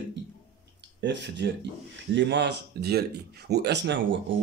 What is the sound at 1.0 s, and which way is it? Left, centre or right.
Speech, right.